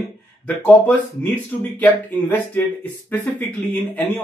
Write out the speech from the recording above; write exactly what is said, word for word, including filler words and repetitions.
The corpus needs to be kept invested specifically in any